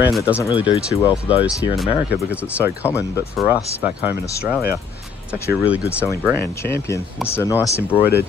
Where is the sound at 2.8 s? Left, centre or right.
Centre.